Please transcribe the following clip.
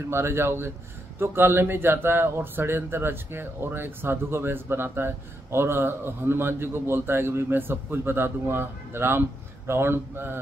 मारे जाओगे। तो कालनेमि जाता है और षड्यंत्र रच के और एक साधु का वेश बनाता है और हनुमान जी को बोलता है कि भाई मैं सब कुछ बता दूंगा, रावण।